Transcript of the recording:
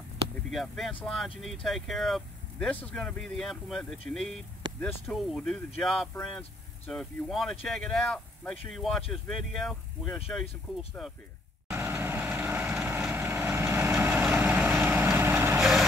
If you got fence lines you need to take care of, this is going to be the implement that you need. This tool will do the job, friends. So if you want to check it out, make sure you watch this video. We're going to show you some cool stuff here.